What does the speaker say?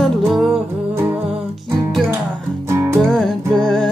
Luck. You got bad, bad.